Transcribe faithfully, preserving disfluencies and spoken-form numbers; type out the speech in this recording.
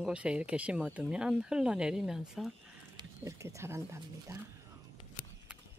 곳에 이렇게 심어두면 흘러내리면서 이렇게 자란답니다.